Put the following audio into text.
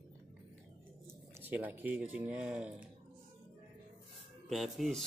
Kasih lagi kucingnya. Udah habis.